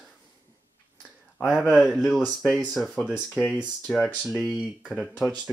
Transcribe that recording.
I have a little spacer for this case to actually kind of touch the